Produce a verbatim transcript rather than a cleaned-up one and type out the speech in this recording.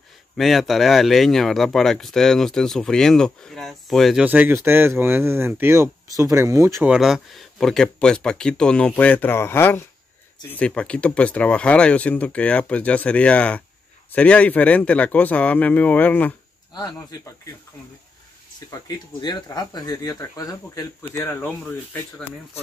media tarea de leña, ¿verdad? Para que ustedes no estén sufriendo. Gracias. Pues yo sé que ustedes con ese sentido sufren mucho, ¿verdad? Porque pues Paquito no puede trabajar. Sí. Si Paquito pues trabajara, yo siento que ya pues ya sería, sería diferente la cosa, ¿va, mi amigo Berna? Ah, no, sí, Paquito, como si Paquito pudiera trabajar, pues sería otra cosa, porque él pusiera el hombro y el pecho también. Por